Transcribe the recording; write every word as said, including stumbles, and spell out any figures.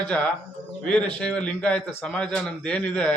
ಸಮಾಜ, ವೀರಶೈವ ಲಿಂಗಾಯತ ಸಮಾಜ ನಮ್ದೇನಿದೆ.